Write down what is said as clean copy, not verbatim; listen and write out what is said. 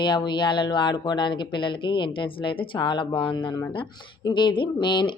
ఉయ్యాలలు ఆడుకోవడానికి పిల్లలకి ఎంట్రన్స్లో అయితే చాలా బాగుందన్నమాట. ఇంకా ఇది మెయిన్.